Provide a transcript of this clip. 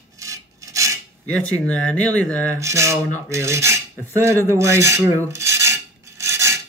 Getting there, nearly there. No, not really. A third of the way through.